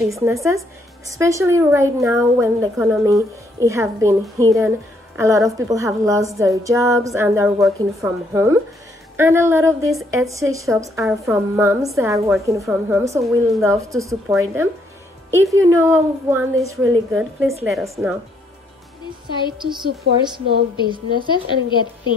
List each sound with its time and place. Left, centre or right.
0.1 s a woman's voice: centre
16.7 s a woman's voice: right
17.1 s a woman's voice: centre
19.6 s a woman's voice: centre
21.3 s a woman's voice: centre